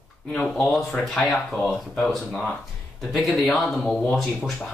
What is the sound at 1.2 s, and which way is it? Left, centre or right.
Speech, centre.